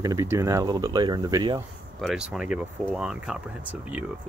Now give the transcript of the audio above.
We're going to be doing that a little bit later in the video, but I just want to give a full-on comprehensive view of the